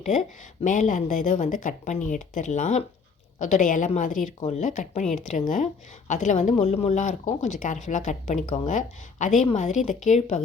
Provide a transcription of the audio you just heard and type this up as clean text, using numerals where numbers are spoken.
மேலே அந்த இதை வந்து கட் பண்ணி எடுத்துடலாம். அதோட இலை மாதிரி இருக்கும்ல, கட் பண்ணி எடுத்துருங்க. அதில் வந்து முள்ளு முள்ளாக இருக்கும், கொஞ்சம் கேர்ஃபுல்லாக கட் பண்ணிக்கோங்க. அதே மாதிரி இந்த கீழ்ப்பகுதி.